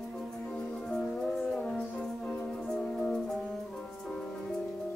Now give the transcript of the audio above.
(no speech)